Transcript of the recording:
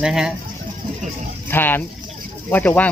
นะฮะ ฐาน ว่าจะว่าง